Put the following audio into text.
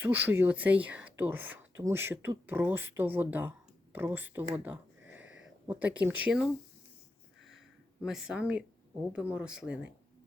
Сушую оцей торф, тому що тут просто вода, просто вода. От таким чином ми самі губимо рослини.